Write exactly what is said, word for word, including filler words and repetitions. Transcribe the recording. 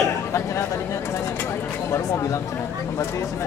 Kan cenah tadinya cenah baru mau bilang cenah. Berarti cenah.